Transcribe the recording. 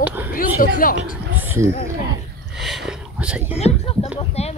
Lugnt och klart. Fin. Vad säger ni?